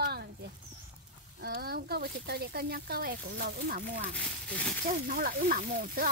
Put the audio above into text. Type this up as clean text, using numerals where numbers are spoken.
Koj ua tsis tau ces koj nyob koj es kuv los wb mam mus. Ces tsis tsawg hnub los wb mam mus xwb.